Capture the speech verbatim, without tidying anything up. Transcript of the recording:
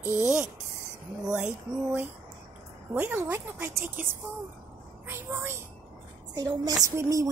X. Right, Roy? Roy don't like nobody take his food. Right, Roy? Say don't mess with me.